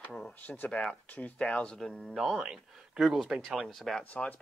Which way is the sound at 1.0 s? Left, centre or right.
Left.